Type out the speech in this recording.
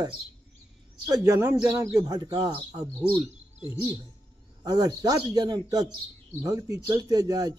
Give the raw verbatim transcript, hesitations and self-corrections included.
तो जन्म जन्म के भटकाव और भूल यही है। अगर सात जन्म तक भक्ति चलते जाए।